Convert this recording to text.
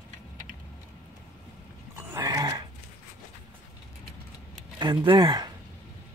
There. And there.